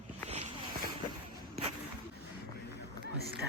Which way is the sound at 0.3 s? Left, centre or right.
Right.